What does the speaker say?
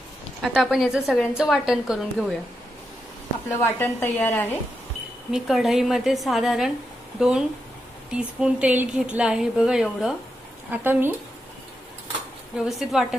आता आपण याचं सगळ्यांचं वाटण करून घेऊया. आपलं वाटण तयार आहे. मी कढईमध्ये साधारण 2 टीस्पून तेल घेतलं आहे, बघा एवढं. आता मी व्यवस्थित वाटण.